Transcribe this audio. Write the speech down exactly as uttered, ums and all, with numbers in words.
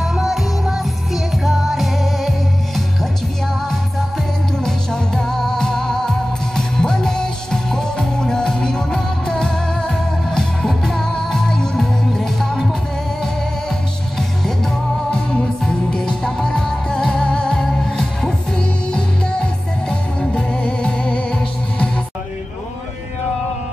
Mărim azi fiecare, căci viața pentru noi și-au dat. Bănești, comună minunată, cu plaiuri mândre ca-n povești, de Domnul Sfânt ești apărată, cu fiii tăi să te mândrești. Aleluia!